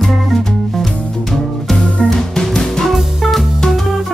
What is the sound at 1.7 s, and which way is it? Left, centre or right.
Music, left.